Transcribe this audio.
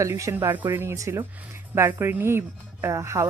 Solution বার করে নিয়েছিল, বার করে নিয়েই হাওয়া।